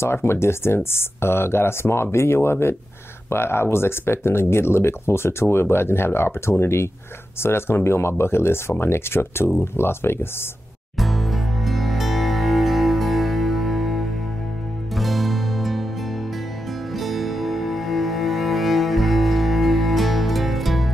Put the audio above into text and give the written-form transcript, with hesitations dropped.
Saw it from a distance, got a small video of it, but I was expecting to get a little bit closer to it, but I didn't have the opportunity. So that's going to be on my bucket list for my next trip to Las Vegas.